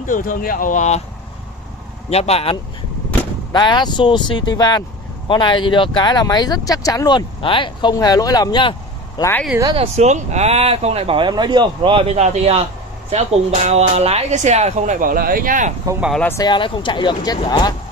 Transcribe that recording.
Từ thương hiệu Nhật Bản, Daihatsu City Van. Con này thì được cái là máy rất chắc chắn luôn. Đấy, không hề lỗi lầm nhá. Lái thì rất là sướng. À, không lại bảo em nói điêu. Rồi bây giờ thì sẽ cùng vào lái cái xe, không lại bảo là ấy nhá, không bảo là xe nó không chạy được chết cả.